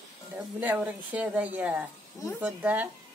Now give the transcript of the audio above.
డబ్బులు ఎవరికి చేదయ్యా, నీకొద్దా?